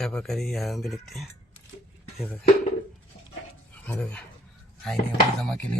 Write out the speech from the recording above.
या प्रकारे ही आंबे निघते. हे बघा, हे बघा, आईने एवढी जमा केली.